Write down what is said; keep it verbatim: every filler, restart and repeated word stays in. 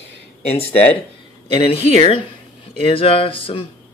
instead. And in here is uh, some